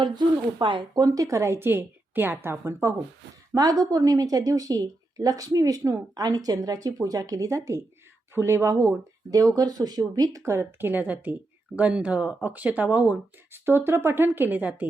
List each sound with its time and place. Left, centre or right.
0.0 s speech: right
0.9 s a woman's voice: right
3.5 s a woman's voice: right
10.4 s speech: right